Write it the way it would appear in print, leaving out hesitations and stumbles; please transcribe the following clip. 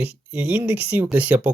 індексів. Десь я.